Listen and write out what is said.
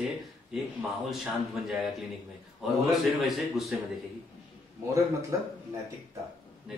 एक माहौल शांत बन जाएगा क्लिनिक में और वो सिर्फ ऐसे गुस्से में देखेगी। मोरल मतलब नैतिकता।